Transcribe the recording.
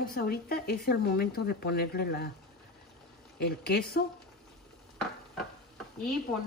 Ahorita es el momento de ponerle el queso y poner.